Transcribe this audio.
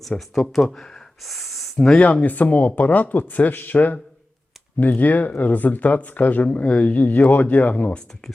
Тобто наявність самого апарату — це ще не є результат, скажімо, його діагностики.